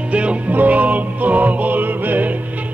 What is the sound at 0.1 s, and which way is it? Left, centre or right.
Music, right.